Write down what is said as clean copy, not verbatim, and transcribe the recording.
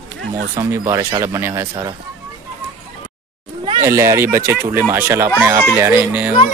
मौसम भी बारिश वाला बनिया होया सारा। एह् लै रही बच्चे झूले, माशाअल्लाह अपने आप ही लै रहे ने।